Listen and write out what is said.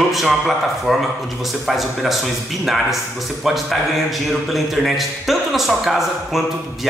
Option é uma plataforma onde você faz operações binárias. Você pode estar ganhando dinheiro pela internet, tanto na sua casa quanto via